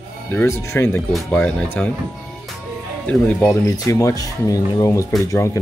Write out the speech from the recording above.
There is a train that goes by at nighttime. Didn't really bother me too much. I mean, everyone was pretty drunk and